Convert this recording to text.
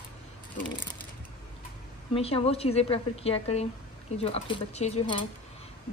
तो हमेशा वो चीज़ें प्रेफर किया करें कि जो आपके बच्चे जो हैं।